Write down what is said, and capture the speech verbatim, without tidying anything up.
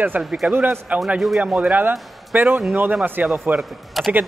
Salpicaduras a una lluvia moderada, pero no demasiado fuerte. Así que